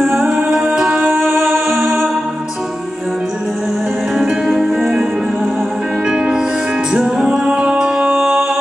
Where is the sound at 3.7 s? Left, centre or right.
Centre.